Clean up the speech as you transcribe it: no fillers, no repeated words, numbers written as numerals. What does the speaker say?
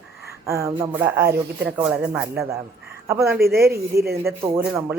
നമ്മുടെ ആരോഗ്യത്തിനൊക്കെ വളരെ നല്ലതാണ്. അപ്പോൾ അതുകൊണ്ട് ഇതേ രീതിയിൽ ഇതിന്റെ തോല് നമ്മൾ